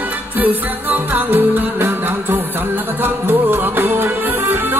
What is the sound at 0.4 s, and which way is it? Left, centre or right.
Music, right.